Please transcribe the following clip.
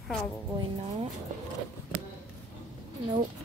Probably not. Nope.